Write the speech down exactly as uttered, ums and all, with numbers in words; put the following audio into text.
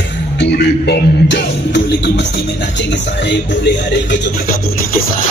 बोले बम बम। भोले की मस्ती में नाचेंगे सारे, भोले हरेंगे जो मरगा भोले के सारे।